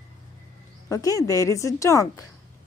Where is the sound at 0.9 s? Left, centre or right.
Centre.